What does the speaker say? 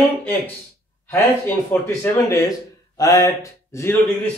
Eggs hatch in 47 days at 0 degree.